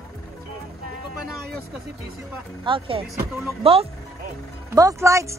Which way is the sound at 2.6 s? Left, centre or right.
Centre.